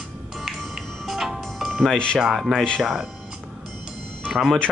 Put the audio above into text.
Nice shot, nice shot. I'm gonna try.